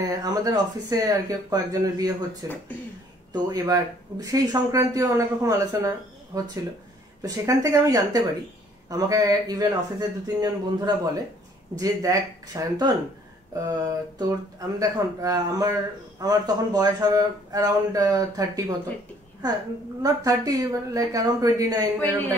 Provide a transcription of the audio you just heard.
আমাদের অফিসে আর কি কয়েকজনের বিয়ে হচ্ছিল, তো এবার সেই সংক্রান্তীয় অনেক রকম আলোচনা হচ্ছিল। তো সেখান থেকে আমি জানতে পারি, আমাকে ইভেন অফিসের দু তিনজন বন্ধুরা বলে যে দেখ সায়ন্তন, তোর আমি দেখুন আমার তখন বয়স হবে অ্যারাউন্ড 30 মতো, হ্যাঁ, not 30, like around 29।